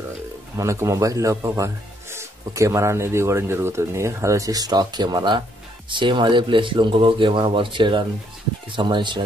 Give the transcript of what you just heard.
మనకు మొబైల్లో ఒక కెమెరా అనేది ఇవ్వడం జరుగుతుంది. అది వచ్చి stock camera. Same అదే ప్లేస్లో ఇంకొక కెమెరా వర్క్ చేయడానికి సంబంధించిన.